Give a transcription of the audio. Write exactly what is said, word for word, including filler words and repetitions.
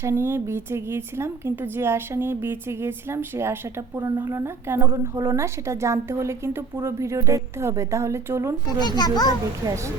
আশা নিয়ে বিচে গিয়েছিলাম, কিন্তু যে আশা নিয়ে বিচে গিয়েছিলাম সেই আশাটা পূরণ হলো না। কেন পূরণ হলো না সেটা জানতে হলে কিন্তু পুরো ভিডিওটা দেখতে হবে। তাহলে চলুন পুরো ভিডিওটা দেখে আসি।